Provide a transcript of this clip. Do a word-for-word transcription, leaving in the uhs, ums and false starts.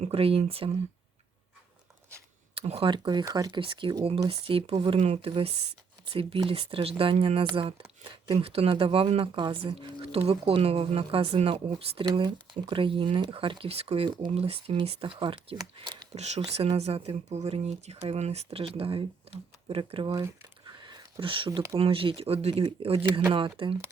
Українцям у Харкові, Харківській області і повернути весь цей біль і страждання назад тим, хто надавав накази, хто виконував накази на обстріли України, Харківської області, міста Харків. Прошу, все назад їм поверніть, і хай вони страждають. Так, перекриваю. Прошу, допоможіть оді- одігнати.